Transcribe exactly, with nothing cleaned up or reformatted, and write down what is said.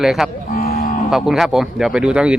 เลยครับ ขอบคุณครับผม เดี๋ยวไปดูตรงอื่น